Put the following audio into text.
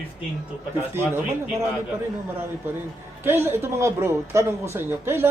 15 to pataas, mga 15, no? Marami 20, mga pa rin, no? Marami pa rin. Kailan, ito mga bro, tanong ko sa inyo, kailan